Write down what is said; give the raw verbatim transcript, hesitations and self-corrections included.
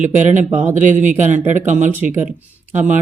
వెళ్ళిపోయారనే బాధ లేదు మీకు అని అంటాడు కమల్ శ్రీకర్. ఆ మాట.